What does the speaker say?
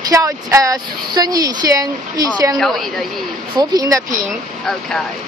孙逸仙，逸仙路。漂移的逸。浮萍的萍。 OK。